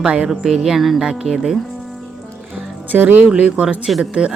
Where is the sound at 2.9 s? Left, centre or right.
Right.